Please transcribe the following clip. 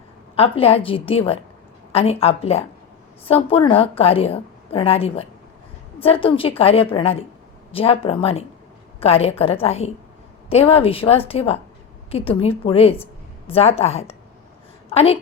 आपल्या जिद्दीवर आणि आपल्या संपूर्ण कार्यप्रणालीवर. जर तुमची कार्यप्रणाली ज्याप्रमाणे कार्य करत आहे, तेव्हा विश्वास ठेवा की तुम्ही पुढेच जात आहात. आणि.